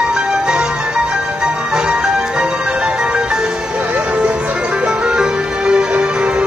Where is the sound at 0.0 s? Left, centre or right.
Centre.